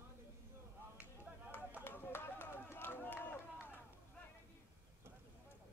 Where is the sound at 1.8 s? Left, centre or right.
Left.